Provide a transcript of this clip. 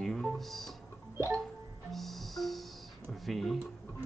Use V.